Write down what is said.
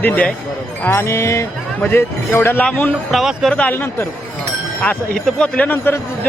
दिंडी आहे आणि म्हणजे एवढ्या लांबून प्रवास करत आल्यानंतर असं इथं पोचल्यानंतर.